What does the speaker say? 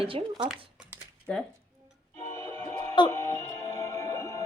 Anneciğim at. De. Oh.